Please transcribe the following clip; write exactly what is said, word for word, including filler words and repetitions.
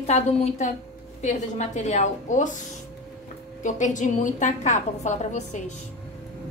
Evitado muita perda de material. Oxe, que eu perdi muita capa, vou falar pra vocês.